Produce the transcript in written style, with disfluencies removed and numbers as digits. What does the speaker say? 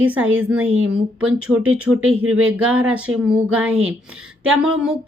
Size नाही आहे मूग, पण छोटे छोटे हिरवेगार असे मूग आहे, त्यामुळं मूग.